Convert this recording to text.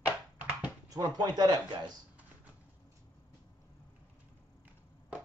Just want to point that out, guys.